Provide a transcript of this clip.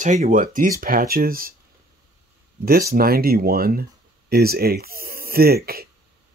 Tell you what, these patches, this 91 is a thick,